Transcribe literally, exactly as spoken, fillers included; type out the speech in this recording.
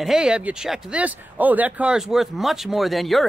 And hey, have you checked this? Oh, that car's worth much more than your